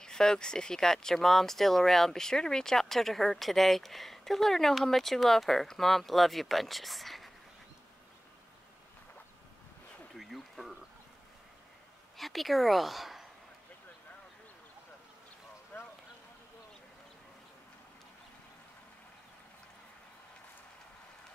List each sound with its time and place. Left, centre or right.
0.0 s speech: centre
10.1 s a sound: centre
12.2 s a woman's voice: centre
15.7 s clip-clop: left